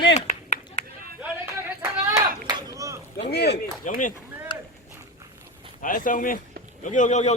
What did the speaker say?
영민. 영민. 잘했어, 영민. 여기, 여기, 여기.